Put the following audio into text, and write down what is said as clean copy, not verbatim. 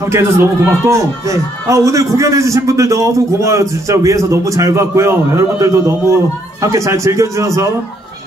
함께 해줘서 너무 고맙고 네. 아, 오늘 공연해주신 분들 너무 고마워요. 진짜 위에서 너무 잘 봤고요. 여러분들도 너무 함께 잘 즐겨주셔서.